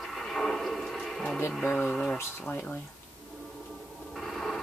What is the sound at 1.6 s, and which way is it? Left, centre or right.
Speech, centre.